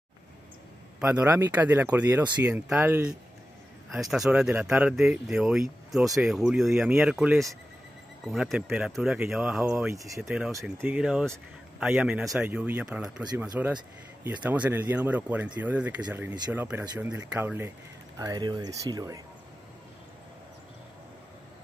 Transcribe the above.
Panorámica de la cordillera occidental a estas horas de la tarde de hoy, 12 de julio, día miércoles, con una temperatura que ya ha bajado a 27 grados centígrados. Hay amenaza de lluvia para las próximas horas y estamos en el día número 42 desde que se reinició la operación del cable aéreo de Siloé.